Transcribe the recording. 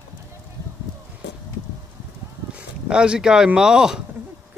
How's it going, Ma?